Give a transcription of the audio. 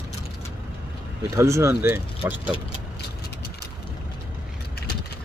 단순한데 맛있다고.